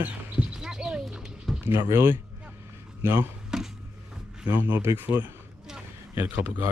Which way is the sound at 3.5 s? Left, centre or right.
Centre.